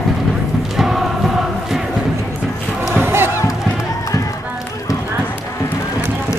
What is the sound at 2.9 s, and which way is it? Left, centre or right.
Crowd, right.